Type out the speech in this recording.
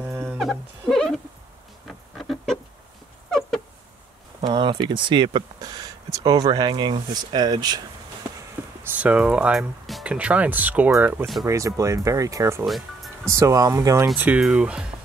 And well, I don't know if you can see it, but it's overhanging this edge. So I can try and score it with the razor blade very carefully. So I'm going to